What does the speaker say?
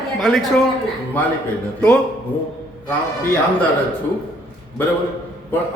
માલિક છો? માલિક નથી. તો? હું કામદાર જ છું, બરાબર, પણ.